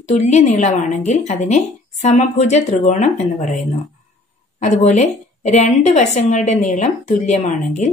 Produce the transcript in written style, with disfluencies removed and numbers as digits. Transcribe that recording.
തുല്യ നീളമാണെങ്കിൽ അതിനെ സമഭുജ ത്രികോണം എന്ന് പറയുന്നു. അതുപോലെ രണ്ട് വശങ്ങളുടെ നീളം തുല്യമാണെങ്കിൽ